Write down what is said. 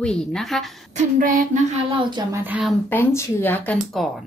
วีนนะคะ ขั้นแรกนะคะเราจะมาทำแป้งเชื้อกันก่อน